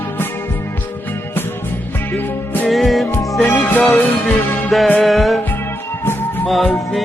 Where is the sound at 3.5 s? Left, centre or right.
Left.